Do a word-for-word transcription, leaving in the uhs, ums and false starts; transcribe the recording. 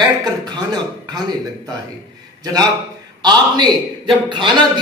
बैठकर खाना खाने लगता है। जनाब आपने जब खाना दिया।